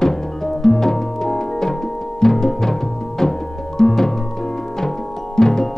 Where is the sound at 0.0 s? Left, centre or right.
Centre.